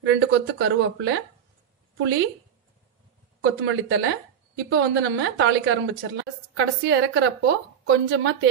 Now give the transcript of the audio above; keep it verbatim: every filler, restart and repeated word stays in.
ரெண்டு கொத்து கருவேப்பிலை, புளி, கொத்தமல்லி தழை. இப்போ வந்து நம்ம தாளிக்க ஆரம்பிச்சிடலாம். கடைசியாக இறக்குறப்போ கொஞ்சமாக.